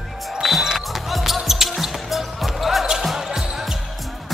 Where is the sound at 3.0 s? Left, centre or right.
Centre.